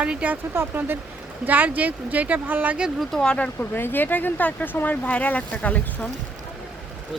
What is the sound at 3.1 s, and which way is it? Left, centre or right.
Speech, centre.